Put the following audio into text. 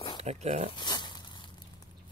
Like that.